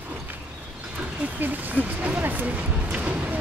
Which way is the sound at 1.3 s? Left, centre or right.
Right.